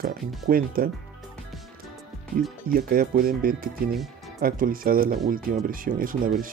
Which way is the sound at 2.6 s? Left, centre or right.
Right.